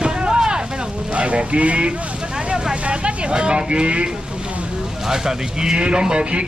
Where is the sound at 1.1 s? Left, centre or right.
Right.